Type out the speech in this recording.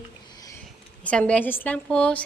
Isang beses lang po.